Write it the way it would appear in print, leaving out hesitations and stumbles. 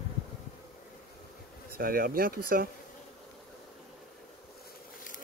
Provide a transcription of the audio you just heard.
Ça a l'air bien tout ça.